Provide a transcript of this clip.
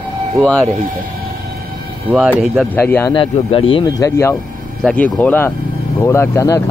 वो आ रही है, वो आ रही। जब झरियाना तो गड़िए में झरियाओ, ताकि घोड़ा घोड़ा कना।